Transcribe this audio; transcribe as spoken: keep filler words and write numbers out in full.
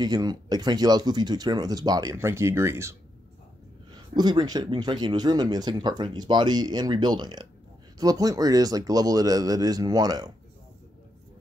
Can like Franky allows Luffy to experiment with his body, and Franky agrees. Luffy brings, brings Franky into his room and begins taking apart Franky's body and rebuilding it, to the point where it is like the level that, that it is in Wano.